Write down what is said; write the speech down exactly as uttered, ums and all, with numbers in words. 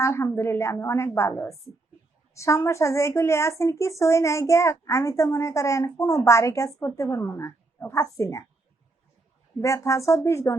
আলহামদুলিল্লাহ আমি অনেক ভালো আছি। সমস্যা যেগুলি আছেন কিছুই নাই গে, আমি তো মনে করেন কোনো বাড়ি কাজ করতে পারবো না, পারছি না, ব্যথা চব্বিশ ঘন্টা।